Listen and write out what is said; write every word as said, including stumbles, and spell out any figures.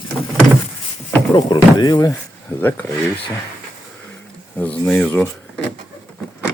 Прокрутили, закрився знизу.